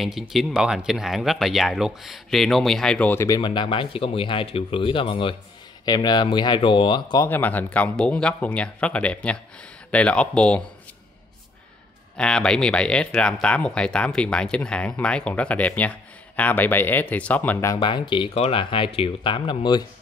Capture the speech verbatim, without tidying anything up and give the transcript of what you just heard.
chín chín, bảo hành chính hãng rất là dài luôn. Reno mười hai Pro thì bên mình đang bán chỉ có mười hai triệu rưỡi thôi mọi người. Em mười hai Pro có cái màn hình cong bốn góc luôn nha, rất là đẹp nha. Đây là Oppo A bảy mươi bảy S RAM tám một hai tám phiên bản chính hãng, máy còn rất là đẹp nha. A bảy mươi bảy S thì shop mình đang bán chỉ có là hai triệu tám trăm năm mươi.